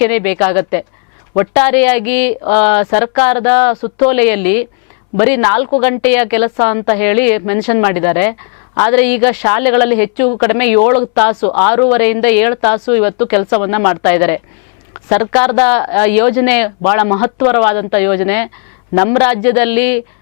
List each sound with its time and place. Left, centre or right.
0.0 s a woman's voice: centre